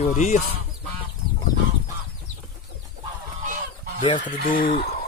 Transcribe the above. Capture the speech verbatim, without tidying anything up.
Melhorias dentro do,